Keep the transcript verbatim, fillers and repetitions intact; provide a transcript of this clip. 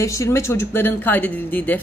Devşirme çocukların kaydedildiği defter.